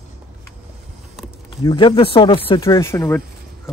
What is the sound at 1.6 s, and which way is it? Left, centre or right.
Speech, centre.